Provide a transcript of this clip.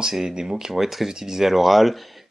C'est des mots qui vont être très utilisés à l'oral.